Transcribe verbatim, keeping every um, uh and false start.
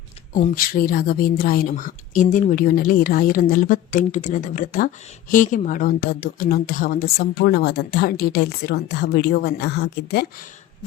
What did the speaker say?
ಓಂ ಶ್ರೀ ರಾಘವೇಂದ್ರಾಯ ನಮಃ. ಇಂದಿನ ವಿಡಿಯೋನಲ್ಲಿ ರಾಯರ ನಲವತ್ತೆಂಟು ದಿನದ ವ್ರತ ಹೇಗೆ ಮಾಡುವಂಥದ್ದು ಅನ್ನುವಂತಹ ಒಂದು ಸಂಪೂರ್ಣವಾದಂತಹ ಡೀಟೇಲ್ಸ್ ಇರುವಂತಹ ವಿಡಿಯೋವನ್ನು ಹಾಕಿದ್ದೆ.